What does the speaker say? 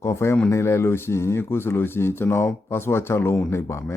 Confirm မနှိပ်လိုက်လို့ရှိရင်အခုဆိုလို့ရှိရင်ကျွန်တော် password 6လုံးကိုနှိပ်ပါမယ်။